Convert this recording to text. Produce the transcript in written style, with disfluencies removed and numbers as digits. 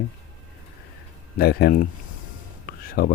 দেখেন সবাই।